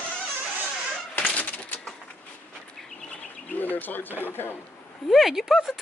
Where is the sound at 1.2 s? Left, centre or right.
Left.